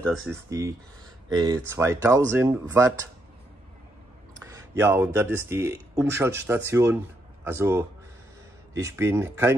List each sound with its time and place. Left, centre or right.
0.0 s speech: centre
4.6 s speech: centre